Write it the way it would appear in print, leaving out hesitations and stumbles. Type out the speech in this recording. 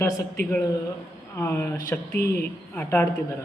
ಶಕ್ತಿಗಳು ಶಕ್ತಿ ಆಟ ಆಡ್ತಿದಾರ.